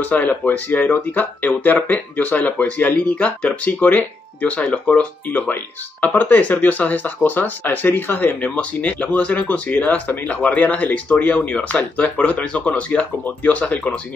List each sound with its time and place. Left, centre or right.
0.0 s speech: left